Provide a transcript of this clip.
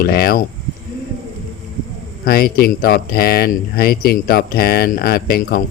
แล้ว ให้สิ่งตอบแทน ให้สิ่งตอบแทน อาจเป็นของ